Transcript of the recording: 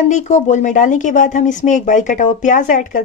को बोल में डालने के बाद हम इसमें एक बारीक कटा हुआ प्याज ऐड कर।